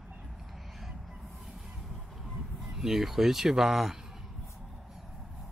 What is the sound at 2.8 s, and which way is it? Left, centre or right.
Speech, centre.